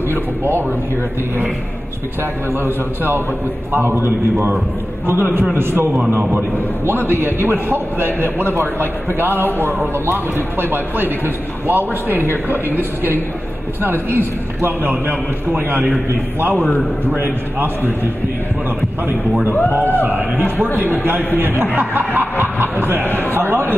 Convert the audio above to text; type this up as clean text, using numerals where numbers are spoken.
Beautiful ballroom here at the spectacular Loews Hotel, but with flowers. We're going to turn the stove on now, buddy. One of the, you would hope that one of our, like Pagano or Lamont would do play-by-play, because while we're standing here cooking, this is getting, it's not as easy. Well, no, now what's going on here, the flour-dredged ostrich is being put on a cutting board on Paul's side, and he's working with Guy Fieri. How's that? I love